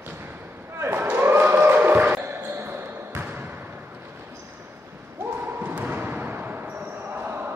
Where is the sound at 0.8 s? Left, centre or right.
Right.